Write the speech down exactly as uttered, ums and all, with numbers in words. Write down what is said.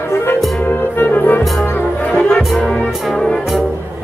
(no speech)